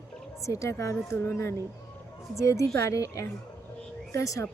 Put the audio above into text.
সেটা কারো তুলনা নেই। যদি পারে একটা।